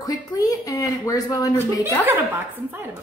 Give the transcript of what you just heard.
Quickly, and it wears well under makeup. Got a box inside of a